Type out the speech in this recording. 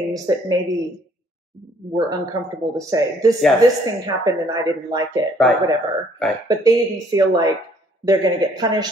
That maybe were uncomfortable to say. This thing happened and I didn't like it, or whatever. Right. But they didn't feel like they're going to get punished.